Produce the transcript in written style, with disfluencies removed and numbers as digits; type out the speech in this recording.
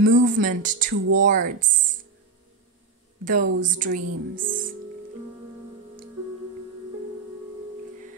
Movement towards those dreams.